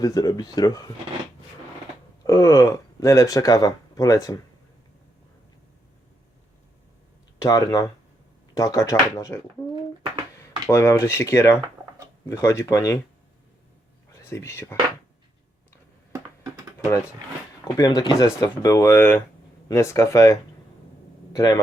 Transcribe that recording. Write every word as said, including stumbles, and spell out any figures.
Zrobić trochę. O, najlepsza kawa. Polecam. Czarna. Taka czarna, że... Powiem wam, że siekiera wychodzi po niej. Ale zajebiście pachnie. Polecam. Kupiłem taki zestaw, był e, Nescafe Crema.